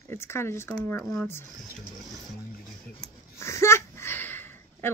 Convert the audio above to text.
It's kind of just going where it wants. Concerned about your phone getting hit.